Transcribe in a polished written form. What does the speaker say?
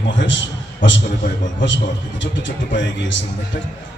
মহেশ ভাস্করের পায়ে বল, ভাস্কর কিন্তু ছোট্ট ছোট্ট পায়ে এগিয়ে এসেছেন অনেকটাই।